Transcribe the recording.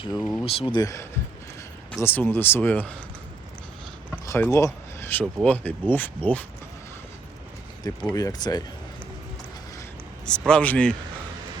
Усюди засунути своє хайло, щоб о, і був. Типу, як цей справжній.